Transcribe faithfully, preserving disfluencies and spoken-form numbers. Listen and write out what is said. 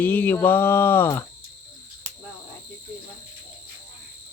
อยู่บ่ เบาอะไรซื่อๆบ่